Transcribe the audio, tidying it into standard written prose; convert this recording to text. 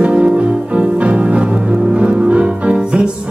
This.